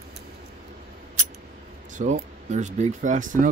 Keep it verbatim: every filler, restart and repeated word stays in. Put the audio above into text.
So there's Big Fast and